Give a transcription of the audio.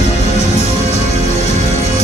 (no speech)